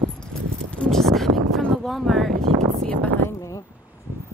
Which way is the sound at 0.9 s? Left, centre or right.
Centre.